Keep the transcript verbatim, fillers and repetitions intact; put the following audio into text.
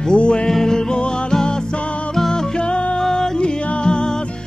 Vuelvo a las abajeñas.